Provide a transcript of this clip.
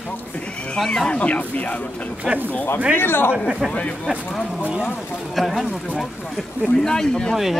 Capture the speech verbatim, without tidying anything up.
Ja, vi har jo telefon nu. Nej.